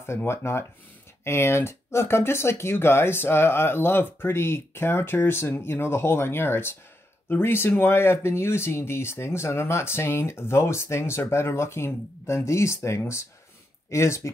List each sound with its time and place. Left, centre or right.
0.0 s speech: left